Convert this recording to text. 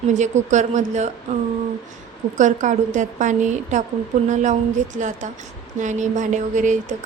म्हणजे कुकरमधलं कुकर काढून त्यात पाणी टाकून पुन्हा लावून घेतलं आता. आणि भांडे वगैरे इथं.